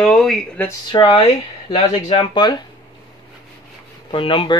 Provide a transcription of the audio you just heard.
So let's try last example for number